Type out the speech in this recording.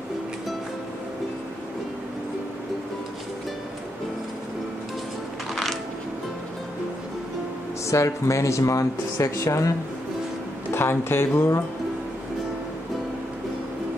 Self-management section, timetable.